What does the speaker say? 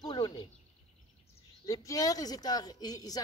Polonais. Les pierres, ils